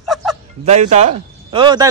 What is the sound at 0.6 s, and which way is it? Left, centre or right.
A man's voice, right.